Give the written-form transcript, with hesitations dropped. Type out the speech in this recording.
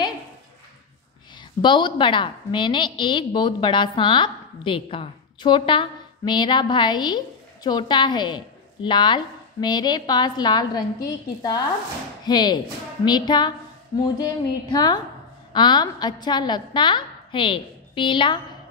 बहुत बड़ा, मैंने एक बहुत बड़ा सांप देखा। छोटा, मेरा भाई छोटा है। लाल, मेरे पास लाल रंग की किताब है। मीठा, मुझे मीठा आम अच्छा लगता है। पीला।